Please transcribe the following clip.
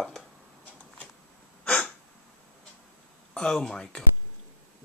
Up. Oh my God.